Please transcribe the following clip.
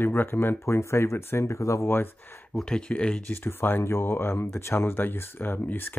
Recommend putting favorites in, because otherwise it will take you ages to find your the channels that you scan.